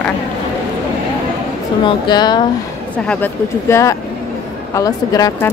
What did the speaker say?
Semoga sahabatku juga Allah segerakan.